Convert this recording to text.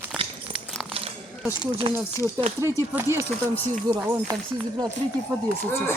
Пошкоджено все. Третій під'їзд, там всі збирали, вон там всі зібрали, третій під'їзд. Оце.